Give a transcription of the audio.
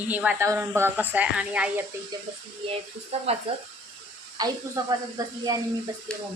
हे वातावरण बघा कसं आहे. आणि आई आता इथे बसली आहे पुस्तक वाचत. आई पुस्तक वाचत बसली आणि मी बसली आहे.